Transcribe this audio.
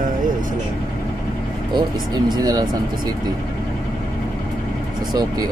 Yun, isa lang. Oh, SM General Santos City. Suzuki.